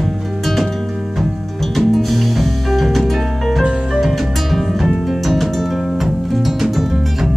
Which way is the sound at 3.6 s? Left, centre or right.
Centre.